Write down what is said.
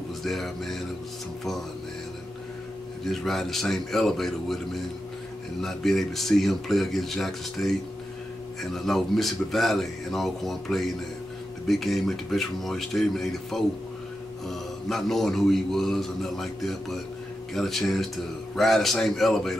Was there, man. It was some fun, man. And just riding the same elevator with him and not being able to see him play against Jackson State. And I know Mississippi Valley and Alcorn playing the big game at the Veterans Memorial Stadium in '84. Not knowing who he was or nothing like that, but got a chance to ride the same elevator.